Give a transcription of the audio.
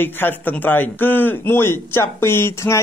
ខេត្តស្ទឹងត្រែង គឺ1ចាប់ពីថ្ងៃ